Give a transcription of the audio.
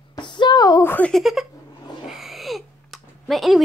So, but anyway.